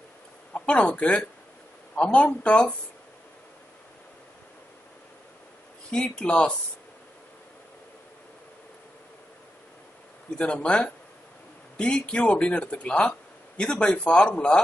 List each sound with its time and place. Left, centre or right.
0.6 s a man's voice: centre
5.9 s speech: centre
10.3 s speech: centre